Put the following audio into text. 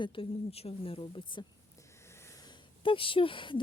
То йому нічого не робиться. Так що.